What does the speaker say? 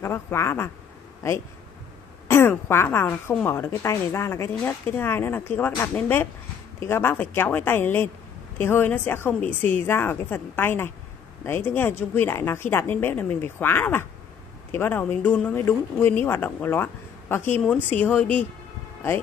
Các bác khóa vào. Đấy. Khóa vào là không mở được cái tay này ra là cái thứ nhất. Cái thứ hai nữa là khi các bác đặt lên bếp thì các bác phải kéo cái tay này lên thì hơi nó sẽ không bị xì ra ở cái phần tay này. Đấy, tức là chung quy lại là khi đặt lên bếp là mình phải khóa nó vào thì bắt đầu mình đun nó mới đúng nguyên lý hoạt động của nó. Và khi muốn xì hơi đi, đấy.